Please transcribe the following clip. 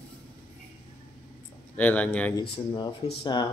Đây là nhà vệ sinh ở phía sau.